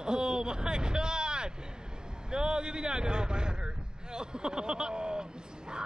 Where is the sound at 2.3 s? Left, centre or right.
Right.